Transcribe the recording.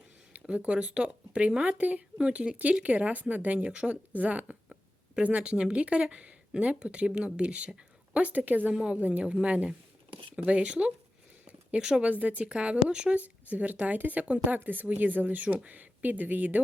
Приймати, ну, тільки раз на день, якщо за призначенням лікаря не потрібно більше. Ось таке замовлення в мене вийшло. Якщо вас зацікавило щось, звертайтеся, контакти свої залишу під відео.